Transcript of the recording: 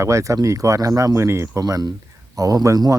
ไว้ส่ำนี้ก่อนนะว่ามื้อนี้ผมออกมาเบิ่งฮวง